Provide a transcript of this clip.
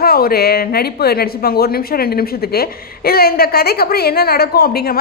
ஒரு நடிப்பு நடிச்சிருப்பாங்க, ஒரு நிமிஷம் 2 நிமிஷத்துக்கு. இதில் இந்த கதைக்கு அப்புறம் என்ன நடக்கும் அப்படிங்கிற மாதிரி.